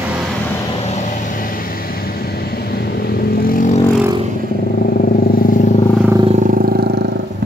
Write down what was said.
(no speech)